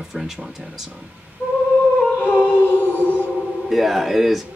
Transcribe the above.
French Montana song. Yeah, it is.